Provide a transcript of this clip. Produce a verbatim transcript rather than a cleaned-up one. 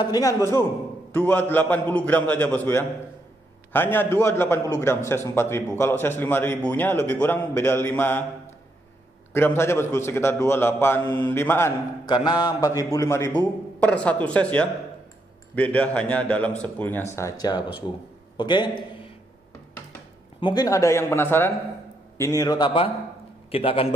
Ringan bosku, dua ratus delapan puluh gram saja bosku ya. Hanya dua ratus delapan puluh gram size empat ribu. Kalau size lima ribu nya lebih kurang beda lima gram saja bosku, sekitar dua ratus delapan puluh limaan. Karena empat ribu lima ribu per satu size ya. Beda hanya dalam sepuluhnya saja bosku. Oke. Mungkin ada yang penasaran ini rod apa? Kita akan